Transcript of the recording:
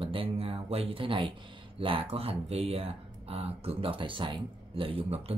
Mình đang quay như thế này là có hành vi cưỡng đoạt tài sản, lợi dụng lòng tin.